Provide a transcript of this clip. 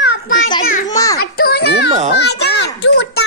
Dekat rumah. Rumah?